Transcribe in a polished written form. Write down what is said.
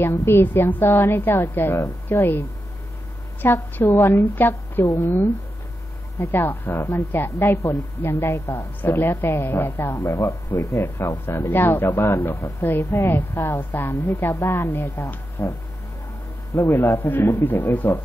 ยงปี่เสียงซอนี่เจ้าจะ ครับ จ้วยชักชวนจักจูงนะเจ้า ครับ มันจะได้ผลอย่างใดก็สุดแล้วแต่ ครับ เจ้า หมายว่าเผยแพร่ข่าวสาร เจ้า หื้อจาวบ้านเนาะครับ เผยแพร่ข่าวสารหื้อจาวบ้านเนี่ยเจ้า ครับ แล้วเวลาถ้าสมมุติปี้แสงเอ้ยสอด